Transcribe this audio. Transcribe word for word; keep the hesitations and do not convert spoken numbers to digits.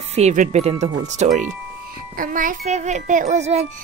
Favorite bit in the whole story? And my favorite bit was when